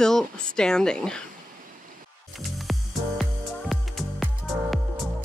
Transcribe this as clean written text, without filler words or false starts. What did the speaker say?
Still standing.